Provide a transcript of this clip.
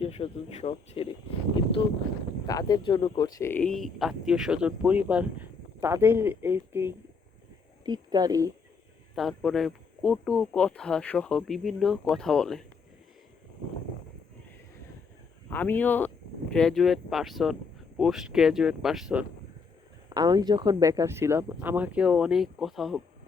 স্বজন সব ছেড়ে, কিন্তু কাদের জন্য করছে? এই আত্মীয় স্বজন, পরিবার, তাদের একই টিটকারি, তারপরে কটু কথা সহ বিভিন্ন কথা বলে। আমিও graduate person, post graduate person. আমি যখন বেকার ছিলাম, আমাকেও অনেক কথা।